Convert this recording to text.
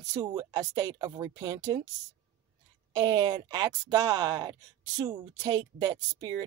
To a state of repentance and ask God to take that spirit.